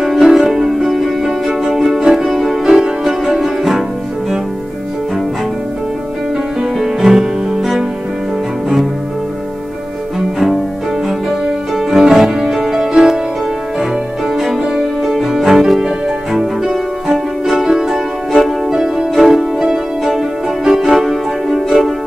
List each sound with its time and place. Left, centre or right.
0.0 s music: centre
6.8 s music: centre
11.1 s music: centre
14.3 s music: centre
17.5 s music: centre